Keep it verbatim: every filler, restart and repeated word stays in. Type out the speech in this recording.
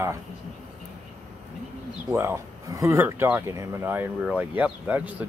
Well, we were talking, him and I, and we were like, yep, that's the